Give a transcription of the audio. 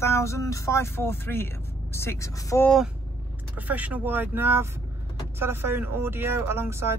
54364, professional wide nav, telephone audio alongside.